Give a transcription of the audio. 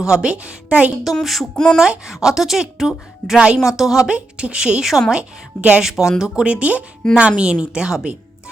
হবে, তাই একদম শুকনো নয় অথচ একটু ড্রাই মতো হবে, ঠিক সেই সময় গ্যাস বন্ধ করে দিয়ে নামিয়ে নিতে হবে।